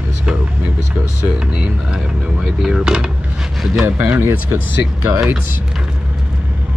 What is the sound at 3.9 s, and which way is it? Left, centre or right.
Speech, right.